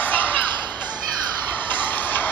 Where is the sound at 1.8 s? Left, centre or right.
Left.